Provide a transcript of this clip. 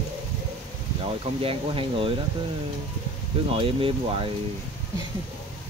Rồi không gian của hai người đó cứ ngồi im im hoài.